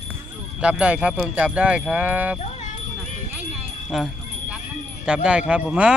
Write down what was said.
จับได้ครับผม จับได้ครับ จับได้ครับผม